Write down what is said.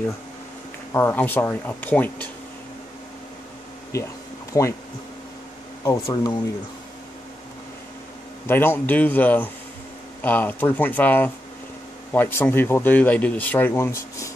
Or I'm sorry, a point. Yeah, a 0.03 millimeter. They don't do the 3.5 like some people do. They do the straight ones.